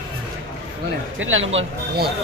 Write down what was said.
કેટલા નંબર?